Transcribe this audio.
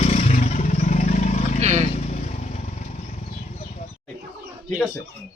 ঠিক আছে।